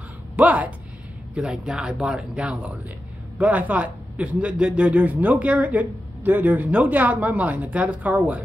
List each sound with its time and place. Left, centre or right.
0.4 s speech: centre